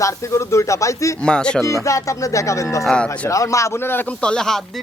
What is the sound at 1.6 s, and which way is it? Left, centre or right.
Speech, left.